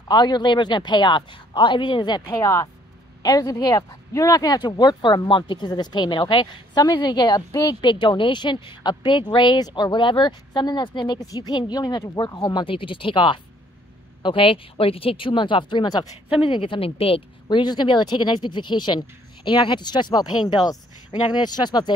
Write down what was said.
All your labor is going to pay off. Everything is going to pay off. Everything's going to pay off. You're not going to have to work for a month because of this payment, okay? Somebody's going to get a big, big donation, a big raise or whatever. Something that's going to make it so you don't even have to work a whole month. You could just take off, okay? Or you could take 2 months off, 3 months off. Somebody's going to get something big where you're just going to be able to take a nice big vacation and you're not going to have to stress about paying bills. You're not going to have to stress about this.